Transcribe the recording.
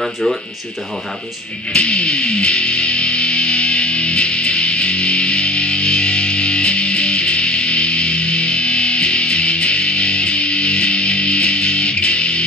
Run through it and see what the hell happens.